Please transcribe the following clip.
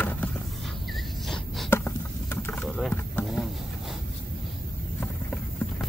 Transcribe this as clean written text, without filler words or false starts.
Boleh, panjang.